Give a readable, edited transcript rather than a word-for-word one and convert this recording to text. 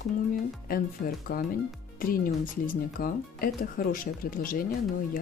Мумию, НФР Камень, Триниум Слизняка. Это хорошее предложение, но я